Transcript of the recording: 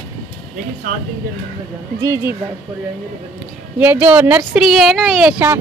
लेकिन 7 दिन के अंदर जाना। जी जी भाई। ऊपर जाएंगे तो फिर ये जो नर्सरी है ना, ये शाह।